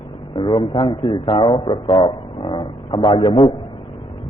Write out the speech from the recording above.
รวมทั้งที่เขาประกอบ อบายมุข